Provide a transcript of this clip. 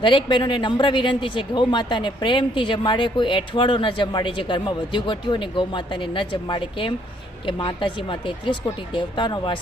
દરેક બહેનોને નમ્ર વિનંતી છે, ગૌ માતાને પ્રેમથી જમાડે, કોઈ એઠવાડો ન જમાડે. જે ઘરમાં વધ્યું ઘટ્યું હોય ને ગૌ માતાને ન જમાડે. કેમ કે માતાજીમાં 33 કોટી દેવતાનો વાસ.